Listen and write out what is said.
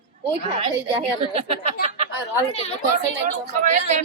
ઓછા થઈ જાય. હાલો તો બધા છે ને.